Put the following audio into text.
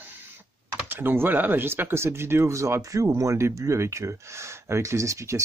Donc voilà, j'espère que cette vidéo vous aura plu, au moins le début avec les explications.